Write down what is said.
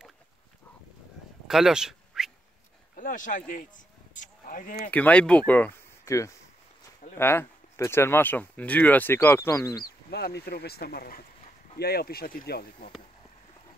Kalosh. Kalosh, hajde. Hajde. Ky ma i bukur, ky. E? Pëlqen ma shumë. Ngjyra si ka këtu në. Ma një trove s'ta marrë. Ja, pisha ti djallit, ma.